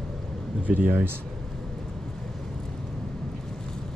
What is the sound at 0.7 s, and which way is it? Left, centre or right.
Speech, right.